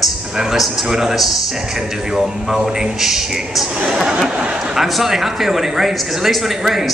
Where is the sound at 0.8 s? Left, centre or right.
Centre.